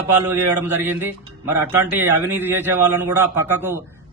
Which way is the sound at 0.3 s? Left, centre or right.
Centre.